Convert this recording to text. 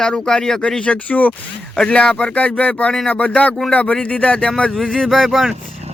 સારું કાર્ય કરી શકશું. એટલે આ પ્રકાશભાઈ પાણીના બધા કુંડા ભરી દીધા, તેમજ વિજયભાઈ પણ.